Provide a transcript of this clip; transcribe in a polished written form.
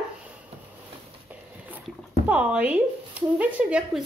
Poi, invece di acquistare